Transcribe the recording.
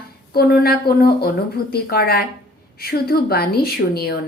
কোনো না কোনো অনুভূতি করায়। শুধু বাণী শুনিও।